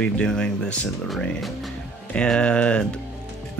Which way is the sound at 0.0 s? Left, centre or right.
Centre.